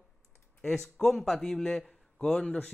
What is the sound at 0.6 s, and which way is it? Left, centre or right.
A man's voice, centre.